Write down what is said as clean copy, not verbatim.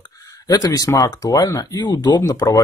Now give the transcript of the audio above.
Это весьма актуально и удобно проводить.